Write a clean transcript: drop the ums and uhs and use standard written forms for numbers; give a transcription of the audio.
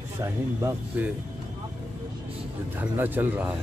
शाहीन बाग पे जो धरना चल रहा है।